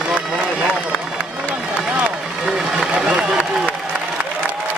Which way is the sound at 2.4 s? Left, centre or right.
Centre.